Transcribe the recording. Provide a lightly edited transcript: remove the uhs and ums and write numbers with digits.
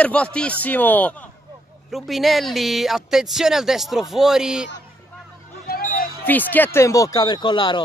Altissimo Rubinelli, attenzione al destro fuori, fischietto in bocca per Collaro.